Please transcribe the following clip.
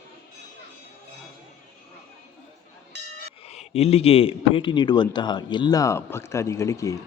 ಇಲ್ಲಿಗೆ ಭೇಟಿ ನೀಡುವಂತಹ ಎಲ್ಲ ಭಕ್ತಾದಿಗಳಿಗೆ.